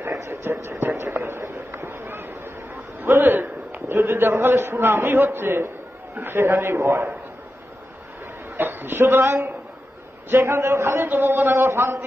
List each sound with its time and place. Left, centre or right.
0.0 s a sound: right
6.1 s a man's voice: right
8.5 s a man's voice: right